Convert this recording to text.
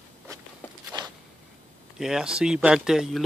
Yeah, I see you back there, you.